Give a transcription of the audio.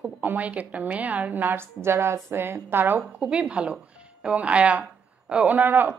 খুব অমায়িক একটা মেয়ে। আর নার্স যারা আছে তারাও খুবই ভালো, এবং আয়া ওনারা।